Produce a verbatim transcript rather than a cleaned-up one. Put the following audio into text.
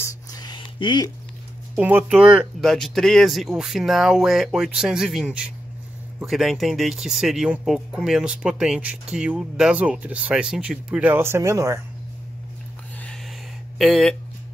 E o motor da de treze, o final é oitocentos e vinte, o que dá a entender que seria um pouco menos potente que o das outras. Faz sentido por ela ser menor. É,